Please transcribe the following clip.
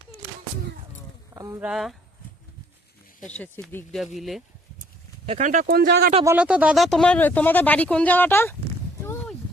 আমরা এসেছি দিগড়া বিলে। এখানটা কোন জায়গাটা বলো তো দাদা, তোমাদের বাড়ি কোন জায়গাটা?